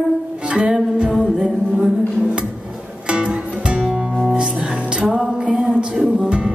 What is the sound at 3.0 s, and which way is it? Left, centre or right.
Music, right.